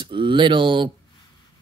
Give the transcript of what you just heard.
Little.